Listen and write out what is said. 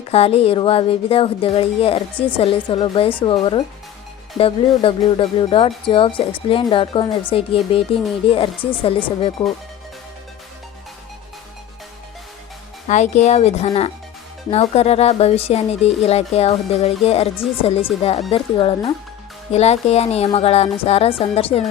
ಖಾಲಿ ಇರುವ ವಿವಿಧ ಹುದ್ದೆಗಳಿಗೆ ಅರ್ಜಿ ಸಲ್ಲಿಸಲು ಬಯಸುವವರು www.jobsexplained.com ವೆಬ್ಸೈಟ್ಗೆ ಭೇಟಿ ನೀಡಿ ಅರ್ಜಿ ಸಲ್ಲಿಸಬೇಕು. ಆಯ್ಕೆಯ ವಿಧಾನ: ನೌಕರರ ಭವಿಷ್ಯ ನಿಧಿ ಇಲಾಖೆಯ ಹುದ್ದೆಗಳಿಗೆ ಅರ್ಜಿ ಸಲ್ಲಿಸಿದ ಅಭ್ಯರ್ಥಿಗಳನ್ನು ಇಲಾಖೆಯ ನಿಯಮಗಳ ಅನುಸಾರ ಸಂದರ್ಶನದ.